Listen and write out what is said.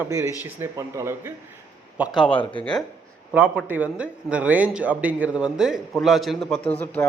அப்படியே ரெஜிஸ்ட்ரேஷனே பண்ணுற அளவுக்கு பக்காவாக இருக்குங்க. ப்ராப்பர்ட்டி வந்து இந்த ரேஞ்ச் அப்படிங்கிறது வந்து பொள்ளாச்சிலேருந்து 10 நிமிஷம்.